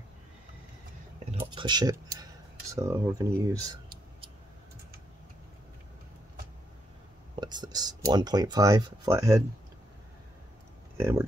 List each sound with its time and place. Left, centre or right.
1.3 s speech: centre
7.3 s speech: centre
11.0 s speech: centre